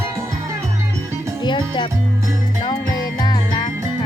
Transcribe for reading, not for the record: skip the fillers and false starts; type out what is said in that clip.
เดี๋ยวจะน้องเลน่ารักค่